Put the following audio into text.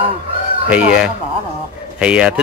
Thì.